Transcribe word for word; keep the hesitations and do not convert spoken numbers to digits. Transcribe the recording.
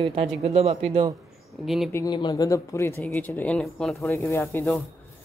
તાજી ગદબ આપી દઉં. ગિની પીગની પણ ગદબ પૂરી થઈ ગઈ છે, તો એને પણ થોડીક એવી આપી દઉં.